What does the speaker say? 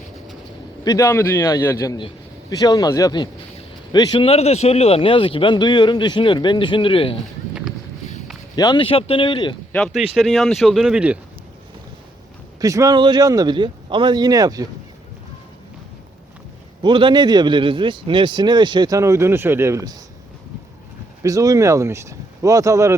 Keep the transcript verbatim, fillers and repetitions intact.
Bir daha mı dünyaya geleceğim diyor. Bir şey olmaz, yapayım. Ve şunları da söylüyorlar. Ne yazık ki ben duyuyorum, düşünüyorum. Beni düşündürüyor yani. Yanlış yaptığını biliyor. Yaptığı işlerin yanlış olduğunu biliyor. Pişman olacağını da biliyor. Ama yine yapıyor. Burada ne diyebiliriz biz? Nefsine ve şeytana uyduğunu söyleyebiliriz. Biz uymayalım işte. Bu hatalara